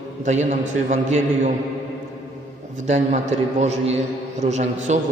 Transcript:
Дає нам цю Євангелію в День Матері Божої Ружанцової.